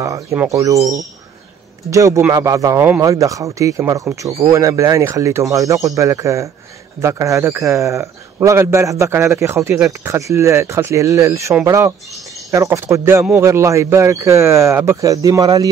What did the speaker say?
كيما نقولوا تجاوبوا مع بعضهم هكذا خاوتي كيما راكم تشوفوا. أنا بالعاني خليتهم هكذا، قلت بالك الذكر هذاك، والله غير البارح الذكر هذاك يا خوتي غير دخلت ليه لل chambre، غير وقفت قدامه، غير الله يبارك عباك démarra.